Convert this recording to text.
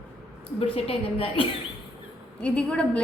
ఇప్పుడు సెట్ అయింది. ఇది కూడా.